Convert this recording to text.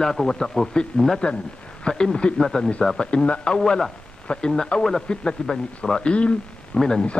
Ko wattaqu fitnatan, fitnata nisa, fa inna awwala fitnati bani Israil min an-nisa.